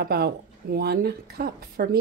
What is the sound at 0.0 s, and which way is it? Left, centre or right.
Speech, right.